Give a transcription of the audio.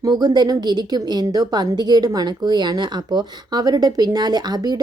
മുകുന്ദനും ഗിരിക്കും എന്തോ പന്തികേട് മണക്കുകയാണ്. അപ്പോൾ അവരുടെ പിന്നാലെ അബിയുടെ